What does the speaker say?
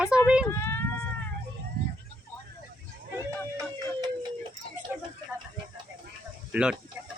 สวิง เลิศ